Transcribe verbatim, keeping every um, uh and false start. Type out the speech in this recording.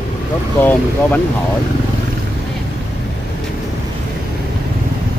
Có cơm, có bánh hỏi.